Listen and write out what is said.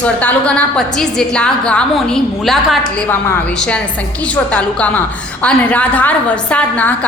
તાલુકાના 25 જેટલા ગામોની મુલાકાત લેવામાં આવી છે અને શંખેશ્વર તાલુકામાં અનરાધાર વરસાદના.